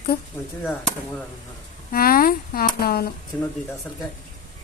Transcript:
మంచిగా. అవునవును. చిన్నది ఇది అసలుకే.